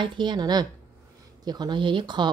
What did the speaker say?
Thiab no na. Ces qhov no yog ib qho.